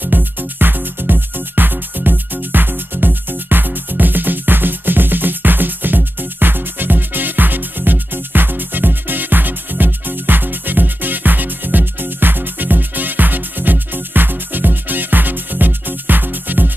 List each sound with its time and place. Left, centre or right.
0.1 s music: right